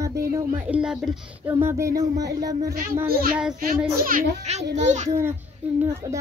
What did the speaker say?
بينهما إلا من الرحمن لا يرجون.